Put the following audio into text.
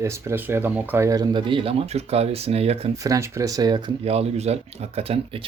Espresso ya da moka ayarında değil ama Türk kahvesine yakın, French press'e yakın, yağlı güzel. Hakikaten.